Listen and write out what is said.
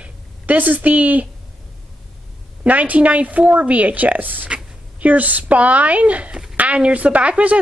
This is the 1994 VHS. Here's spine, and here's the back.